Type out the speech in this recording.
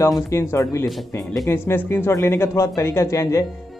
Long screenshot भी ले सकते हैं, लेकिन इसमें स्क्रीनशॉट लेने का थोड़ा तरीका चेंज है।